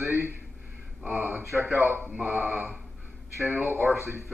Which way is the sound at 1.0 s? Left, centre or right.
Right.